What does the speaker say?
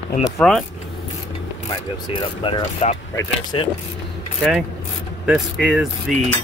In the front, you might be able to see it up better up top right there, see it? Okay, this is the